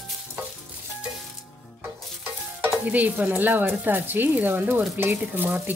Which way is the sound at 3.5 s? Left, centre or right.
Right.